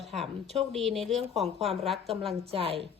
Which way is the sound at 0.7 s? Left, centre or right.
Centre.